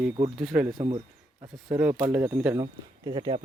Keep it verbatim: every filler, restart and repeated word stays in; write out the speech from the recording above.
गोट दुसरं समोर असं सरळ पाडलं जातं मित्रांनो. त्यासाठी आपण.